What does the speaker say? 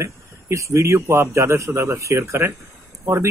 इस वीडियो को आप ज़्यादा से ज़्यादा शेयर करें और भी।